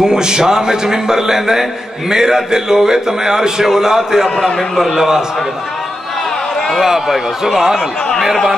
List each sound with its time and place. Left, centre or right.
0.0 s a man's voice: right
6.8 s a man's voice: centre